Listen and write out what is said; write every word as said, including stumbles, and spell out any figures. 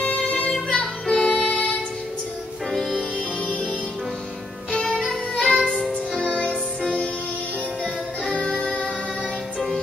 I'm meant to be. And at last I see the light.